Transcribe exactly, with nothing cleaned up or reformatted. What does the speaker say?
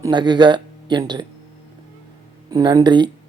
நகுக என்று. நன்றி.